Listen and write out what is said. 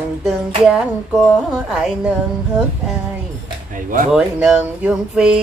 Tương giang có ai nâng hết ai. Hay quá. Gọi nâng dương phi.